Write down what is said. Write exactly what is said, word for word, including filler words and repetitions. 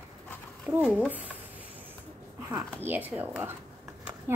Proof, हाँ ये ऐसे होगा।